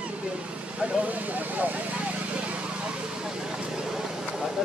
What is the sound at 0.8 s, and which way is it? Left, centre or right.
Speech, right.